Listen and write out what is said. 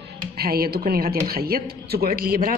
هيا دوك راني غادي نخيط، تقعد لي برا.